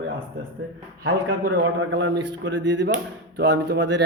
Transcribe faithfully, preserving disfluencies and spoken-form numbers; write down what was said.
আস্তে আস্তে হালকা করে water colour mixed করে দিয়ে দিবা। তো আমি তোমাদের।